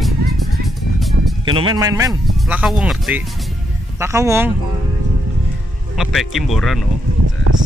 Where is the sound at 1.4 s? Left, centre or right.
Centre.